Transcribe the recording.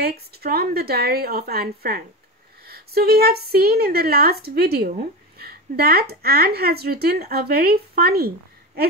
Text from the Diary of Anne Frank. So we have seen in the last video that Anne has written a very funny